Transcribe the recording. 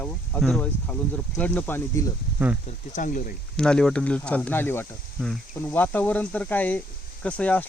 Otherwise खालून जर फ्लडनं पाणी दिलं तर ते चांगलं राहील. नाली वाटत दिलं चालतं. नाली वाटत. पण वातावरण तर काय आहे, कसंही असलं.